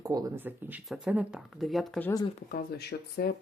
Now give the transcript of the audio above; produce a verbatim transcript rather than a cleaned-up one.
Ніколи не закінчиться. Це не так. Дев'ятка жезлів показує, що це.